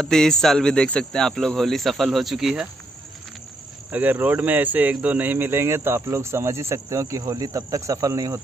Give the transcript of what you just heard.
इस साल भी देख सकते हैं आप लोग होली सफल हो चुकी है। अगर रोड में ऐसे एक दो नहीं मिलेंगे तो आप लोग समझ ही सकते हो कि होली तब तक सफल नहीं होती।